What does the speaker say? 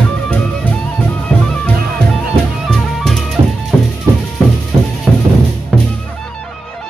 (no speech)